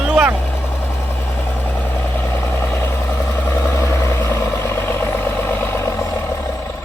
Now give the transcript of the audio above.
ล่วง